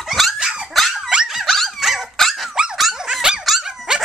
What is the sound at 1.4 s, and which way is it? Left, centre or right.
Dog, centre.